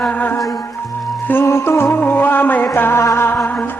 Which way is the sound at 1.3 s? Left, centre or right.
Left.